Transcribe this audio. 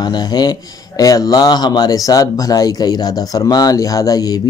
है, ए अल्लाह हमारे साथ भलाई का इरादा फरमा। लिहाजा ये भी।